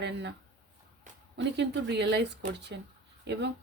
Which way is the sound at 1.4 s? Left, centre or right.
Right.